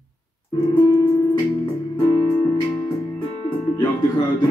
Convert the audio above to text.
Я вдихаю.